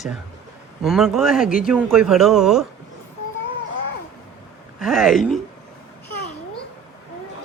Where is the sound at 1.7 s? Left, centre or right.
Centre.